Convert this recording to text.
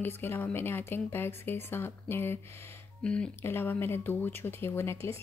इसके अलावा मैंने I think bags के साथ अलावा मैंने दो जो थे वो नेकलेस।